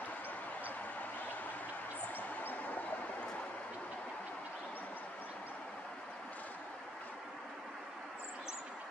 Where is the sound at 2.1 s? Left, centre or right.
Left.